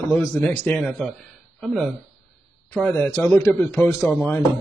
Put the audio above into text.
Lowe's the next day, and I thought, I'm going to try that. So I looked up his post online, and